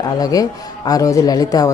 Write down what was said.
అలాగే ఆ రోజు లలిత.